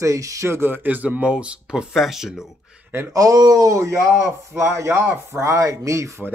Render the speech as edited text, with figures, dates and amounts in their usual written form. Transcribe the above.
Say Suga is the most professional. And oh, y'all fried me for